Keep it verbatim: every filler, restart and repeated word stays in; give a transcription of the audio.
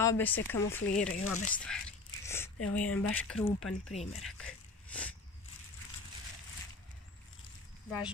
Obe se kamufliraju, obe stvari. Evo jedan baš krupan primjerak. Baš.